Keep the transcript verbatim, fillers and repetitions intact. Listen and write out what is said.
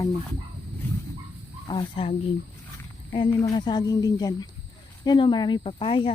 Ano? Ah, saging. Ayan, may mga saging din dyan. Yan o, marami papaya.